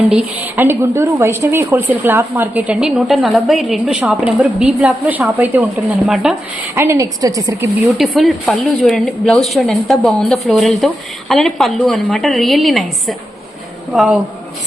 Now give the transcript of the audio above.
అండి. And Guntur Vaishnavi wholesale cloth market అండి. 142 shop number, B block లో shop అయితే ఉంటుందన్నమాట. అండ్ నెక్స్ట్ వచ్చేసరికి బ్యూటిఫుల్ పల్లు చూడండి, బ్లౌజ్ చూడండి ఎంత బాగుందో ఫ్లోరల్ తో, అలానే పల్లు అనమాట. Really nice, wow.